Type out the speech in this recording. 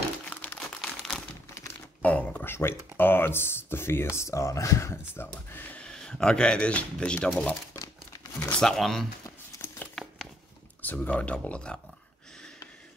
Oh my gosh, wait. Oh, it's the Fierce. Oh no, it's that one. Okay, there's your double up. There's that one. So we got a double of that one.